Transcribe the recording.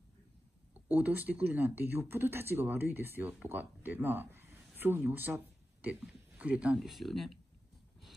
脅してくるなんてよっぽどたちが悪いですよとかって、まあ、そうにおっしゃってくれたんですよね。